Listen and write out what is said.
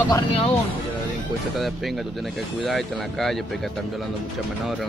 No corre ni a uno. Oye, la delincuencia está de pinga, tú tienes que cuidarte en la calle porque están violando muchas menores.